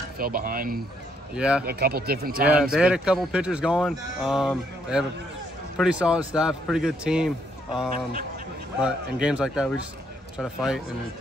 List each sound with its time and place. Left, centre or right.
0.2 s speech: right
1.3 s a man's voice: centre
1.7 s speech: right
2.4 s a man's voice: centre